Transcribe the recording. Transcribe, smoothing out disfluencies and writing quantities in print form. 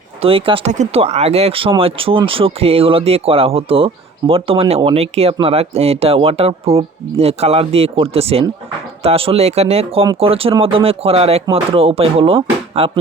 তো এই কাজটা কিন্তু আগে এক সময় চুন সুখরি এগুলো দিয়ে করা হতো, বর্তমানে অনেকে আপনারা এটা ওয়াটারপ্রুফ কালার দিয়ে করতেছেন। তা আসলে এখানে কম খরচের মাধ্যমে করার একমাত্র উপায় হলো আপনি।